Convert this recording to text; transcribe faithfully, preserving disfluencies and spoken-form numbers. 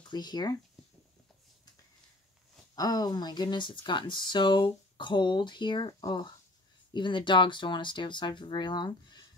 Here. Oh my goodness, it's gotten so cold here. Oh, even the dogs don't want to stay outside for very long.